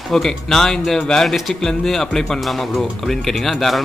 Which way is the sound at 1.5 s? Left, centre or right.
Centre.